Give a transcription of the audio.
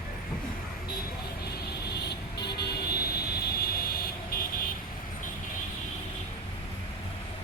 (no speech)